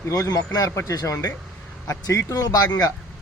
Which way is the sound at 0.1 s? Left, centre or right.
Left.